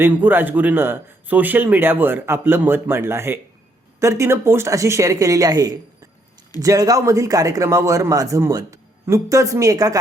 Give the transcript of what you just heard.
Rinku राजगुरूनं social मीडियावर आपलं मत मांडलं आहे. तर तिनं पोस्ट अशी शेअर केलेली आहे, जळगावमधील कार्यक्रमावर माझं मत. नुकतंच मी एका